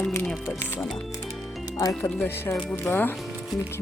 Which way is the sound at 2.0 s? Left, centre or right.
Left.